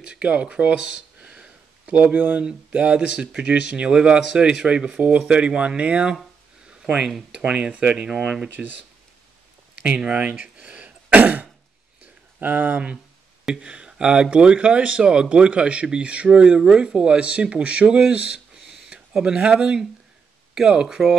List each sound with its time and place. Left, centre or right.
0.0 s speech: right
7.3 s speech: right
9.8 s throat clearing: right
12.4 s speech: right
13.6 s speech: centre
18.7 s a sound: centre
20.5 s speech: centre